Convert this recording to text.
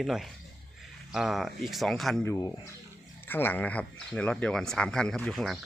นิดหน่อย อีก 2 คันอยู่ ข้างหลังนะครับ ในรถเดียวกัน 3 คันครับอยู่ข้างหลัง